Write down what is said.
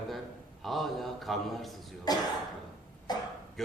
Hala kanlar sızıyor toprağa.